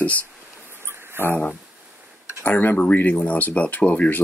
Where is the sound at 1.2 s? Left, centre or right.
Left.